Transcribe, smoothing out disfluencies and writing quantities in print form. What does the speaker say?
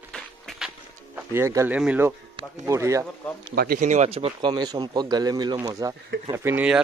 ये गले मिलो, বঢ়িয়া। বাকীখিনি হোৱাটছএপত কম। এই চম্পক गले मिलो, মজা। Happy New Year.